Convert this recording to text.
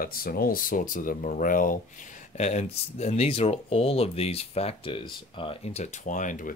And all sorts of the morale, and these are all of these factors are intertwined with.